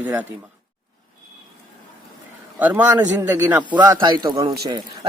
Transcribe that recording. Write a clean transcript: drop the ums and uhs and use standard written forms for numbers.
ગુજરાતીમાં. અરમાન જિંદગીના પૂરા થાય તો ઘણું છે.